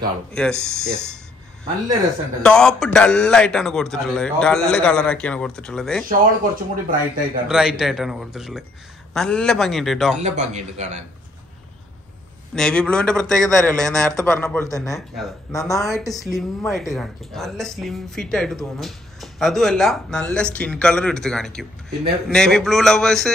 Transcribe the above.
Yes. നല്ല രസമുണ്ട്. Top ഡള്ളായിട്ടാണ് കൊടുത്തിട്ടുള്ളത്, ഡള്ള് കളറാക്കിയാണ് കൊടുത്തിട്ടുള്ളത്. ഷോൾ കുറച്ചും കൂടി ബ്രൈറ്റ് ആയിട്ടാണ്. ബ്രൈറ്റ് ആയിട്ടാണ് കൊടുത്തിട്ടുള്ളത്. നല്ല ഭംഗിയുണ്ട് കേട്ടോ. നല്ല ഭംഗിയുണ്ട് കാണാൻ. നേവി ബ്ലൂവിന്റെ പ്രത്യേകത അറിയാലോ, ഞാൻ നേരത്തെ പറഞ്ഞ പോലെ തന്നെ നന്നായിട്ട് സ്ലിം ആയിട്ട് കാണിക്കും, നല്ല സ്ലിം ഫിറ്റ് ആയിട്ട് തോന്നും. അതുമല്ല നല്ല സ്കിൻ കളർ എടുത്ത് കാണിക്കും. പിന്നെ navy blue lovers.